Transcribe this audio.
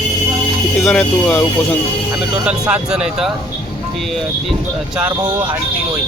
किती जण आहे तू उपोषण? आम्ही टोटल 7 जण आहेत. तीन चार भाऊ आणि तीन वहिनी.